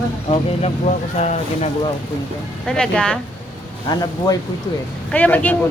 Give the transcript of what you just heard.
Okay lang po ako sa ginagawa ko po ito. Talaga? Kasi hanap buhay po ito eh. Kahit Kaya maging na.